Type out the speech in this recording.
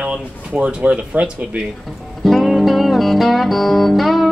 Towards where the frets would be.